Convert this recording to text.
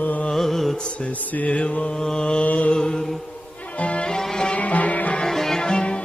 Sesi var.